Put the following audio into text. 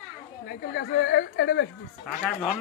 নারকেল গাছে এটা বেশি। কাকার।